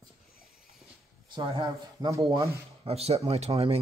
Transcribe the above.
So I have number one, I've set my timing.